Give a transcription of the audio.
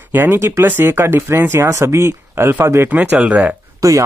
यानी कि +1 का डिफरेंस यहाँ सभी अल्फाबेट में चल रहा है। तो यहाँ।